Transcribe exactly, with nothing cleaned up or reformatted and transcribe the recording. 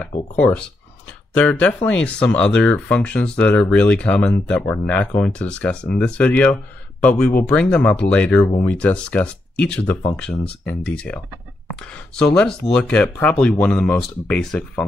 Course. There are definitely some other functions that are really common that we're not going to discuss in this video, but we will bring them up later when we discuss each of the functions in detail. So let us look at probably one of the most basic functions.